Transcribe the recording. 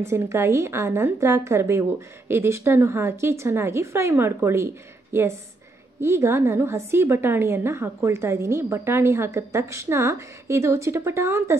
ಮೆಣಸಿನ್ಕಾಯಿ, ಆ ನಂತರ ಕರಿಬೇವು, ಇದಿಷ್ಟನ್ನು ಹಾಕಿ ಚೆನ್ನಾಗಿ ಫ್ರೈ ಮಾಡ್ಕೊಳ್ಳಿ. ಎಸ್, ಈಗ ನಾನು ಹಸಿ ಬಟಾಣಿಯನ್ನು ಹಾಕ್ಕೊಳ್ತಾ ಇದ್ದೀನಿ. ಬಟಾಣಿ ಹಾಕಿದ ತಕ್ಷಣ ಇದು ಚಿಟಪಟ ಅಂತ.